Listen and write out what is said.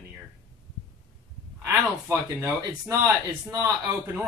I don't fucking know. It's not open.